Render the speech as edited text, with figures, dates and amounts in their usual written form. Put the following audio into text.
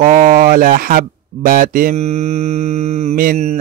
habbatin min.